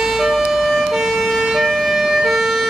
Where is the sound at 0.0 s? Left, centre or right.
Centre.